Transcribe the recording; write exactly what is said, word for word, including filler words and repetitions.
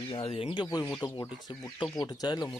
அது எங்கே போய் முட்டை போட்டுச்சு, முட்டை போட்டுச்சா இல்லை?